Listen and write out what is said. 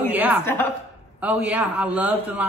Oh, yeah. Stuff. Oh yeah, I love the